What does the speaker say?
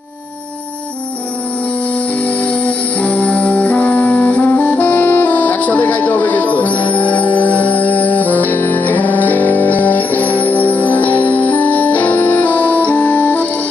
একসাথে গাইতে হবে কিন্তু।